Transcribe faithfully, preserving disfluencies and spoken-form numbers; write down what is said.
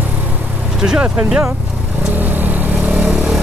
Je te jure, elle freine bien, hein.